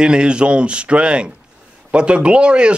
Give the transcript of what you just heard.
In his own strength. But the glorious